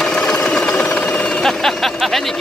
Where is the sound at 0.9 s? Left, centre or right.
Centre.